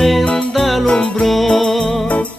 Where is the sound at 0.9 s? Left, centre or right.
Left.